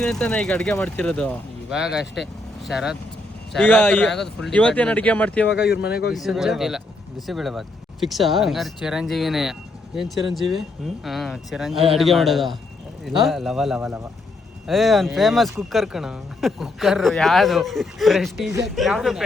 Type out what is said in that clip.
ತಾನೆ ಈಗ ಅಡ್ಗೆ ಮಾಡ್ತಿರೋದು? ಇವಾಗ ಅಷ್ಟೇ ಶರತ್. ಈಗ ಇವತ್ತೇನ್ ಅಡ್ಗೆ ಮಾಡ್ತೀವಿ ಇವಾಗ ಇವ್ರ ಮನೆಗೆ ಹೋಗಿ ಸಂಜೆ? ಗೊತ್ತಿಲ್ಲ. ಬಿಸಿಬೇಳೆಬಾತ್. ಫಿಕ್ಸಾ? ಹಂಗಾರೆ ಚಿರಂಜೀವಿನೇ. ಏನ್ ಚಿರಂಜೀವಿ? ಹ್ಮ್, ಚಿರಂಜೀವಿ. ಅಡ್ಗೆ ಮಾಡೋದ? ಇಲ್ಲ, ಲವ ಲವ ಲವ. ಏ, ಅವ್ನ್ ಫೇಮಸ್ ಕುಕ್ಕರ್ ಕಣ. ಕುಕ್ಕರ್ ಯಾವುದು? ಪ್ರೆಸ್ಟೀಜ್.